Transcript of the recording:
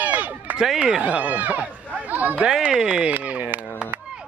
Damn. Damn.